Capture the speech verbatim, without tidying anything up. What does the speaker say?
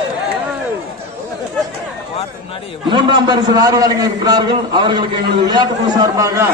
மூன்றாம் பரிசு வாரி வழங்கியிருக்கிறார்கள். அவர்களுக்கு எங்களது விளையாட்டுக்குழு சார்பாக.